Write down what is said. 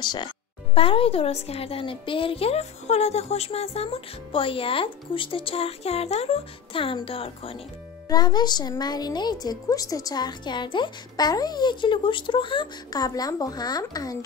برای درست کردن برگر فوق‌العاده خوشمزه‌مون باید گوشت چرخ کرده رو طعمدار کنیم. روش marinate گوشت چرخ کرده برای 1 کیلو گوشت رو هم قبلا با هم انجام.